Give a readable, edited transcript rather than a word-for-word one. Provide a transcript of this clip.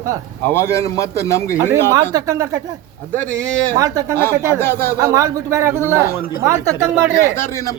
ಅವಾಗ ಮತ್ತೆ ನಮ್ಗೆ ಅಲ್ರಿ, ಮಾಲ್ ತಕ್ಕಂಗ ಆಕೈತೆ. ಅದ ರೀ. ಮಾಲ್ ತಕ್ಕಂಗ ಆಕೈತೆ ಅದು. ಅದ. ಆ ಮಾಲ್ ಬಿಟ್ಟು ಬೇರೆ ಆಗುದಿಲ್ಲ, ಮಾಲ್ ತಕ್ಕಂಗ್ ಮಾಡ್ರಿ. ಅದ ರೀ ನಮ್.